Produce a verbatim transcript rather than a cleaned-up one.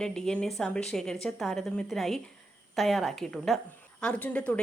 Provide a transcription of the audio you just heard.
D N A sample ശേഖരിച്ച് താരതമ്യത്തിനായി തയ്യാറാക്കിയിട്ടുണ്ട്. അർജുന്റെ തുട.